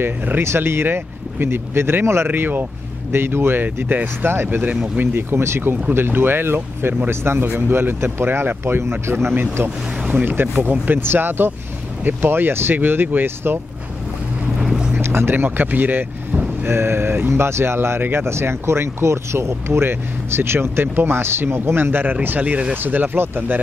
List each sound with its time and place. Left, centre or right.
0.0 s speech: right
2.2 s speech: right
3.1 s speech: right
5.9 s speech: right
7.4 s speech: right
12.3 s speech: right
14.6 s boat: centre
15.0 s speech: right
16.6 s speech: right
17.3 s speech: right
22.4 s speech: right
22.8 s speech: right